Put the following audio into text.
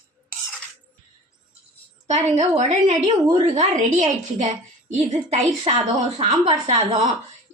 பாருங்க, உடனடி ஊறுகாய் ரெடி ஆயிடுச்சுங்க. இது தயிர் சாதம், சாம்பார் சாதம்.